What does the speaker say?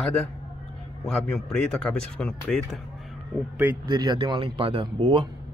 O rabinho preto, a cabeça ficando preta. O peito dele já deu uma limpada boa.